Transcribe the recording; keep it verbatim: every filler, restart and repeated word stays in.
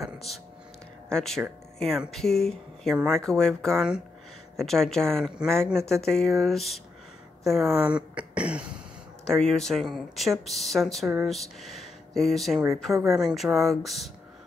That's your E M P, your microwave gun, the gigantic magnet that they use. They're, um, they're using chips, sensors, they're using reprogramming drugs.